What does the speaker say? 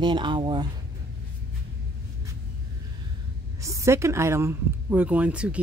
Then our second item we're going to